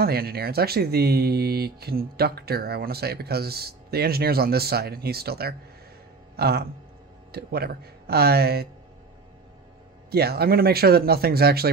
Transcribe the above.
Not the engineer, it's actually the conductor, I want to say, because the engineer's on this side and he's still there. Whatever. Yeah, I'm going to make sure that nothing's actually